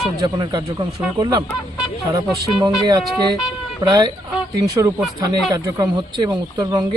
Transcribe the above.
উদযাপনের কার্যক্রম শুরু করলাম। সারা পশ্চিমবঙ্গে আজকে প্রায় 300-র উপর স্থানে এই কার্যক্রম হচ্ছে এবং উত্তরবঙ্গে।